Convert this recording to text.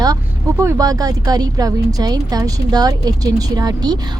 ಉಪವಿಭಾಗಾಧಿಕಾರಿ ಪ್ರವೀಣ್ ಜೈನ್, ತಹಶೀಲ್ದಾರ್ ಎಚ್ಎನ್ ಶಿರಹಟ್ಟಿ.